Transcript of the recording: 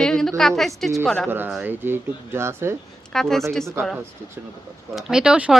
কিন্তু কাঁথা স্টিচ করা। এই যে এইটুক যা আছে কাঁথা স্টিচ করা। কাঁথা স্টিচের মতো কাজ করা। এটাও।